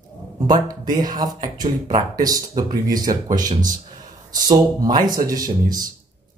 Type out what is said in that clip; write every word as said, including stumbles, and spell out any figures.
But they have actually practiced the previous year questions. So my suggestion is,